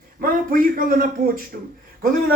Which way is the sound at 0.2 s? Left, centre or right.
Right.